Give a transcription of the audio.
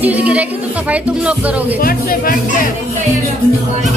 चीज गिरेगी तो सफाई तुम लोग करोगे। फट से फट से।